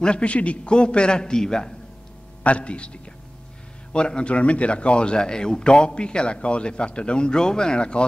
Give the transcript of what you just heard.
Una specie di cooperativa artistica. Ora, naturalmente la cosa è utopica, la cosa è fatta da un giovane, la cosa